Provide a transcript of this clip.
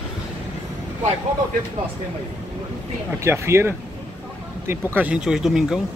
Uai, qual que é o tempo que nós temos aí? Aqui a feira. Tem pouca gente hoje, domingão.